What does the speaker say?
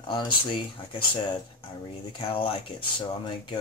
Honestly, like I said, I really kind of like it, so I'm going to go